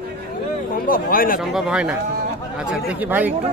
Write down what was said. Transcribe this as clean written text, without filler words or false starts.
সম্ভব হয় না। সম্ভব হয় না। আচ্ছা দেখি ভাই একটু।